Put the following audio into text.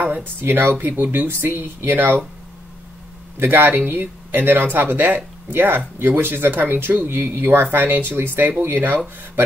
You know, people do see, you know, the God in you. And then on top of that, yeah, your wishes are coming true. You are financially stable, you know. But